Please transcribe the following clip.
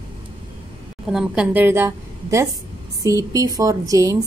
അപ്പോൾ നമുക്ക് എന്തെഴുതാം? Thus Cp for James.